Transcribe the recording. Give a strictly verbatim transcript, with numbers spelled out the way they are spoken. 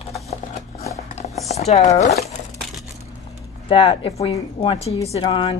Stove that if we want to use it on.